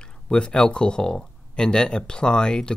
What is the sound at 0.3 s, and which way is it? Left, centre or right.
Speech, centre.